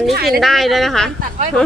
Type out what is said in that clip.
อันนี้กินได้ด้วยนะคะ